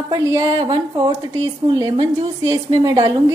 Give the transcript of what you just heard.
पर लिया है 1/4 teaspoon lemon juice, ये इसमें मैं डालूंगी।